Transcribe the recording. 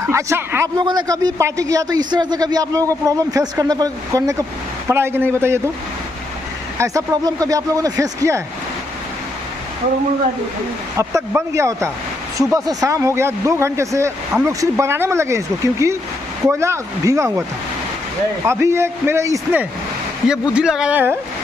अच्छा, आप लोगों ने कभी पार्टी किया तो इस तरह से कभी आप लोगों को प्रॉब्लम फेस करने का पड़ा है कि नहीं, बताइए तो? ऐसा प्रॉब्लम कभी आप लोगों ने फेस किया है? अब तक बन गया होता, सुबह से शाम हो गया, 2 घंटे से हम लोग सिर्फ बनाने में लगे इसको, क्योंकि कोयला भीगा हुआ था। अभी एक मेरे इसने ये बुद्धि लगाया है।